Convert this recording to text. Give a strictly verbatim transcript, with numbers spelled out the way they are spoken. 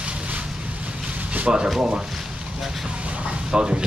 一百食看觅，头前。